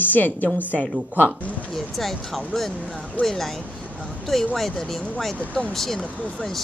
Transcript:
线拥塞路况。也在讨论呢，未来对外的联外的动线的部分。